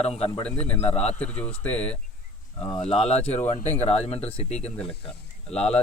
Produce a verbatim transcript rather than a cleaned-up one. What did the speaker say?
కనబడింది. నిన్న రాత్రి చూస్తే ఆ, లాలా చెరువు అంటే ఇంకా రాజమండ్రి సిటీ కింద లెక్క. లాలా.